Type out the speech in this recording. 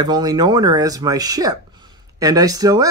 I've only known her as my ship, and I still